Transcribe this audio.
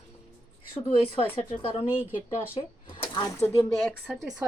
শুধু এই 6 সাটের কারণেই ঘেরটা আসে। আর যদি আমরা এক সাটে 6